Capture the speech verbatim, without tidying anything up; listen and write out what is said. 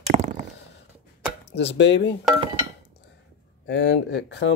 This baby, and it comes.